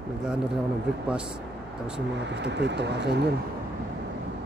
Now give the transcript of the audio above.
Nag-ano rin ako ng breakfast. Tapos yung mga prito-prito, akin yun.